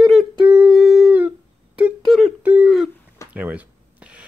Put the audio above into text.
Anyways.